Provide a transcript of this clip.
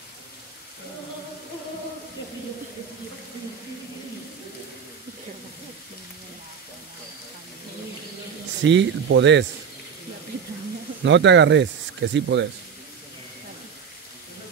Sí podés. No te agarres, que sí podés.